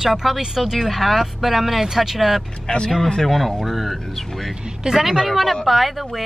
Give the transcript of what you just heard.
So I'll probably still do half, but I'm gonna touch it up. Ask them if they want to order this wig. Does anybody want to buy the wig?